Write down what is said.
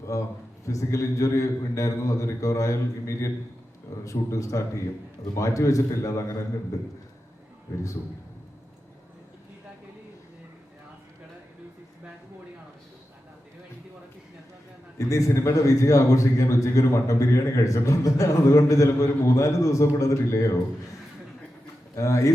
Physical injury ഉണ്ടായിരുന്നു. അത് recover ആയാൽ immediate shoot start ചെയ്യും. അത് മാറ്റി വെച്ചിട്ടില്ല, അത് അങ്ങനെ തന്നെ ഉണ്ട്. Very soon. ടിക്കി ടാക്കയില് ആസിഫിക്കയുടെ ഒരു six pack body കാണാൻ പറ്റും. കാരണം അതിന് വേണ്ടിയിട്ട് കുറെ ഫിറ്റ്നസ് ഒക്കെ. ഇന്ന് ഈ സിനിമയുടെ വിജയം ആഘോഷിക്കാൻ ഉച്ചയ്ക്ക് ഒരു മട്ടൻ ബിരിയാണി കഴിച്ചിട്ടുണ്ട്. അതുകൊണ്ട് ചിലപ്പോൾ ഒരു മൂന്നാല് ദിവസം കൂടെ അത് ഡിലേ ആവും. ഈ